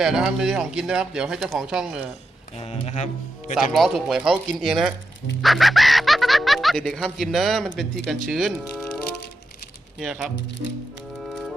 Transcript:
แบบนะครับไม่ใช่ของกินนะครับ เดี๋ยวให้เจ้าของช่องเนี่ย นะครับก็จะ สามล้อถูกหวยเขากินเองนะฮะ เด็กๆห้ามกินนะ มันเป็นที่กันชื้น เนี่ยครับ